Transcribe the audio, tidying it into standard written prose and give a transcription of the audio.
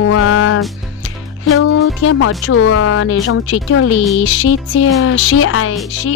Hlub thiab hmov tshua nws zoo tsis cuag li sib txiag sib aim sib.